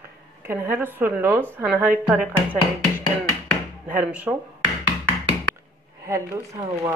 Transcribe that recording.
كنهرسوا اللوز، أنا هذه الطريقة نتاعي باش كنهرمشو. ها اللوز ها هو.